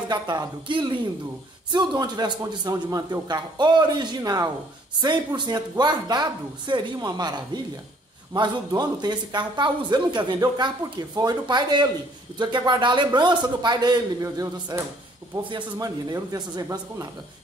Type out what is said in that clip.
Resgatado. Que lindo! Se o dono tivesse condição de manter o carro original, 100% guardado, seria uma maravilha. Mas o dono tem esse carro para uso. Ele não quer vender o carro porque foi do pai dele. Então ele quer guardar a lembrança do pai dele, meu Deus do céu. O povo tem essas manias, né? Eu não tenho essas lembranças com nada.